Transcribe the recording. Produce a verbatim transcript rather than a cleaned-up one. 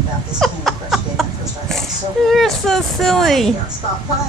About this Candy Crush game. At first I thought so. You're so silly. Can't stop playing.